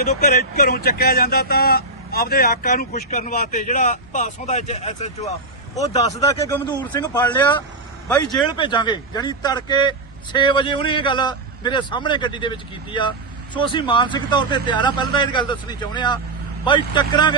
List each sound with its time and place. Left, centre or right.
0.0 s a man's voice: left